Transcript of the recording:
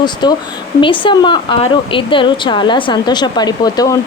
చూస్తూ మిస్సమ్మ ఆరు ఇద్దరు చాలా సంతోషపడిపోతూ ఉంటారు.